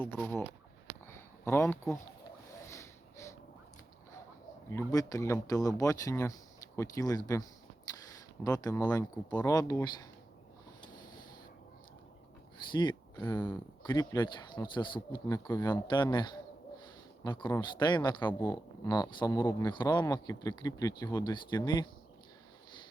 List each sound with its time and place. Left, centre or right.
0.0 s speech: centre
1.0 s a sound: centre
2.6 s snort: centre
4.7 s speech: centre
8.4 s speech: centre
10.8 s a sound: centre
12.7 s speech: centre